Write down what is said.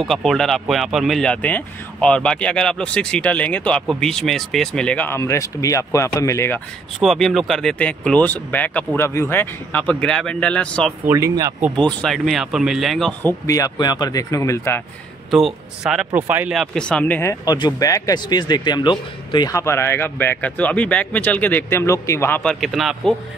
का फोल्डर आपको यहाँ पर मिल जाते हैं। और बाकी अगर आप लोग 6 सीटर लेंगे तो आपको बीच में स्पेस मिलेगा, आर्मरेस्ट भी आपको यहाँ पर मिलेगा। इसको अभी हम लोग कर देते हैं क्लोज। बैक का पूरा व्यू है, यहाँ पर ग्रैब हैंडल है, सॉफ्ट फोल्डिंग में आपको बोथ साइड में यहाँ पर मिल जाएगा, हुक भी आपको यहाँ पर देखने को मिलता है। तो सारा प्रोफाइल है आपके सामने है। और जो बैक का स्पेस देखते हैं हम लोग तो यहाँ पर आएगा बैक का। तो अभी बैक में चल के देखते हैं हम लोग कि वहाँ पर कितना आपको